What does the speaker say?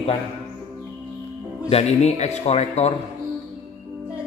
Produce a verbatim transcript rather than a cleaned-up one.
Dan ini ex kolektor.